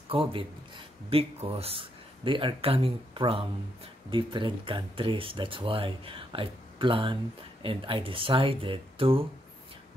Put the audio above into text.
COVID because they are coming from different countries. That's why I plan and I decided to